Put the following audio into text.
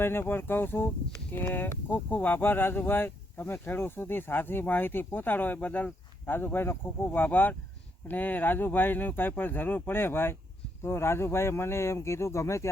ભાઈને પણ કહું છું કે ખૂબ ખૂબ આભાર રાજુભાઈ, તમે ખેડૂત સુધી સાચી માહિતી પહોંચાડો એ બદલ રાજુભાઈનો ખૂબ ખૂબ આભાર. અને રાજુભાઈનું કંઈ પણ જરૂર પડે ભાઈ, તો રાજુભાઈએ મને એમ કીધું ગમે ત્યાં.